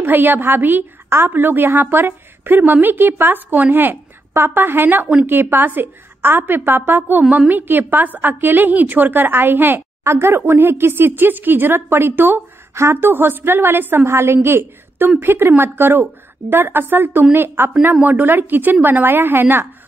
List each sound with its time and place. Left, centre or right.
0.0 s a woman's voice: right